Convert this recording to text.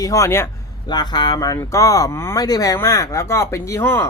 ยี่ห้อเนี้ยราคามันก็ไม่ได้แพงมาก แล้วก็เป็นยี่ห้อ